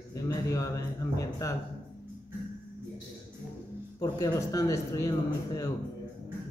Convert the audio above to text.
De medio ambiental, porque lo están destruyendo muy feo.